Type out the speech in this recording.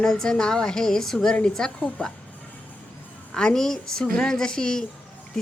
चॅनलचं नाव आहे सुगरणीचा खोपा. आणि सुगरण जशी.